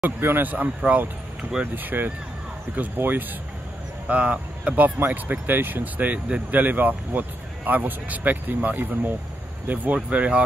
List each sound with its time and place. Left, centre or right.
0.0 s speech: right
10.0 s speech: right